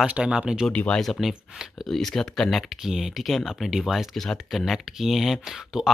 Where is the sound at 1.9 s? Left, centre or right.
Centre.